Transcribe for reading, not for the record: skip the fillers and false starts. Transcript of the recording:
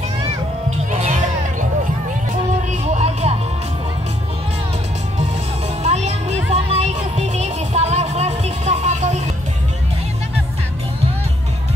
10.000 aja. Kalian bisa naik ke sini, bisa live TikTok atau.